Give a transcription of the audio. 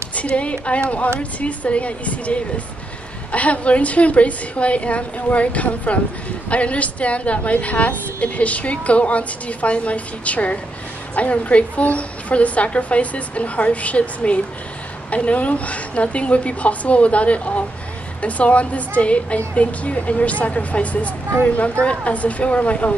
Today, I am honored to be studying at UC Davis. I have learned to embrace who I am and where I come from. I understand that my past and history go on to define my future. I am grateful for the sacrifices and hardships made. I know nothing would be possible without it all. And so on this day, I thank you and your sacrifices. I remember it as if it were my own.